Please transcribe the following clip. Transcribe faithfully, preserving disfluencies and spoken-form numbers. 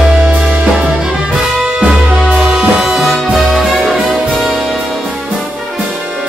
(no speech)